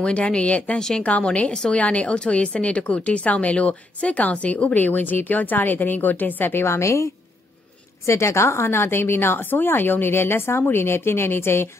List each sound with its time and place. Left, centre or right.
0.0 s a woman's voice: centre
0.7 s a woman's voice: centre
1.0 s a woman's voice: left
1.5 s a woman's voice: centre; by 7.1 s left
8.1 s a woman's voice: left